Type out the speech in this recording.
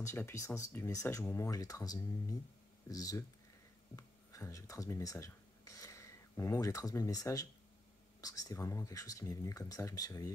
La puissance du message au moment où je l'ai transmis, enfin, j'ai transmis le message. Au moment où j'ai transmis le message, parce que c'était vraiment quelque chose qui m'est venu comme ça, je me suis réveillé.